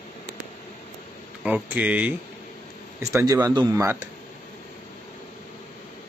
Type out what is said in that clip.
Ok. Están llevando un mat.